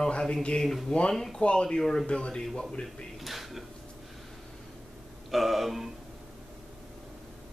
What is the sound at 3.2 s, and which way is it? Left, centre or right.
Mechanisms, centre.